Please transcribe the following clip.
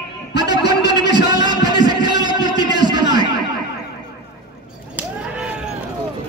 11 నిమిషాల 10 సెకండ్లలో పూర్తి చేసుకున్నాయి.